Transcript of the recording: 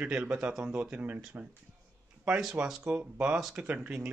Detail बताता हूँ 2-3 minutes में। Pais Vasco, Basque country.